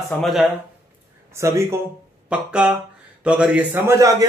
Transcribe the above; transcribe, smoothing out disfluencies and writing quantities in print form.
समझ आया सभी को? पक्का? तो अगर ये समझ आ गया।